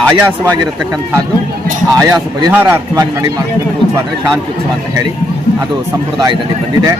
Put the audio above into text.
ಆಯಾಸವಾಗಿರತಕ್ಕಂಥದ್ದು, ಆ ಆಯಾಸ ಪರಿಹಾರಾರ್ಥವಾಗಿ ಮಾಡ್ತಕ್ಕಂಥ ಉತ್ಸವ ಅಂದರೆ ಶಾಂತಿ ಉತ್ಸವ ಅಂತ ಹೇಳಿ ಅದು ಸಂಪ್ರದಾಯದಲ್ಲಿ ಬಂದಿದೆ.